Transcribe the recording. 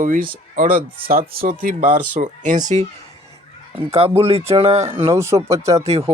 20, અડદ 700થી 1280, કાબુલી ચણા 950થી.